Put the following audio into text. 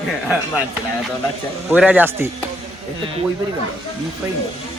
മനസ്സിലാകാത്തോണ്ട് അച്ഛൻ. പൂരാ ജാസ്തി. കോഴിപ്പരി കണ്ടോ? Beef fry ഉണ്ടോ?